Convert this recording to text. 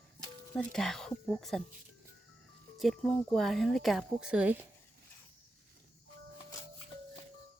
นาฬิกาคือปลุกสั่น 7 โมงกว่า นาฬิกาปลุกเสย